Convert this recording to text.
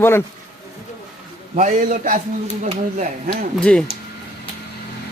বলেন। ভাই, এই লোকটা আজ পর্যন্ত কোনো দর্শক দেয়, হ্যাঁ। জি।